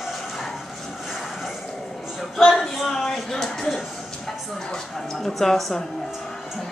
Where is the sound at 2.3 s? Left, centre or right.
Centre.